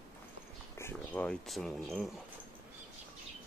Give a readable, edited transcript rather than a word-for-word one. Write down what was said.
こちらがいつもの。